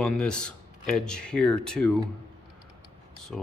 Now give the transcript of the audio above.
On this edge here too. So